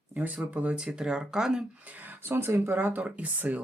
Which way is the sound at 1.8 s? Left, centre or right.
Right.